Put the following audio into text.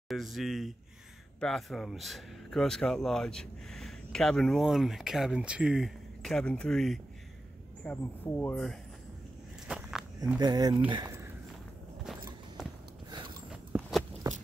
Is the bathrooms, Girl Scout Lodge, cabin 1, cabin 2, cabin 3, cabin 4, and then